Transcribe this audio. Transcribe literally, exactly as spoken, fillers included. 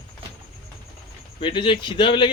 পেটে যে খিদা লেগে।